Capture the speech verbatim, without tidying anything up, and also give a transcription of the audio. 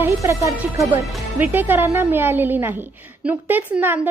प्रकारची खबर विटेकरांना मिळालेली नाही. नुकतेच नांदेड.